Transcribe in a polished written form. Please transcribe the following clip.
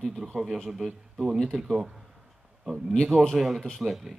Druhowie, żeby było nie tylko nie gorzej, ale też lepiej.